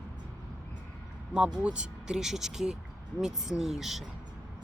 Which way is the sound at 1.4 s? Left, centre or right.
Centre.